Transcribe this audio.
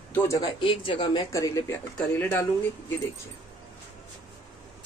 दो जगह, एक जगह मैं करेले डालूंगी, ये देखिए।